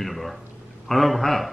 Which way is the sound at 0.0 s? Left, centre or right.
Centre.